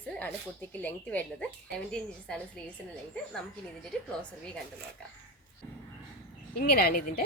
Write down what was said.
ആണ് കുർത്തിക്ക് ലെങ്ത് വരുന്നത്. 17 ഇഞ്ചസ് ആണ് സ്ലീവ്സിന്റെ ലെങ്ത്. നമുക്കിനി ഇതിന്റെ ഒരു ക്ലോസർ വ്യൂ കണ്ടു നോക്കാം. ഇങ്ങനെയാണ് ഇതിന്റെ.